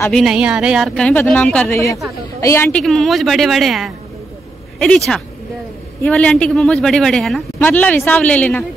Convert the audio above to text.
अभी नहीं आ रहे यार, कहीं बदनाम कर रही है। ये आंटी के मोमोज बड़े बड़े हैं। ए दीक्षा, ये वाले आंटी के मोमोज बड़े बड़े हैं ना, मतलब हिसाब ले लेना।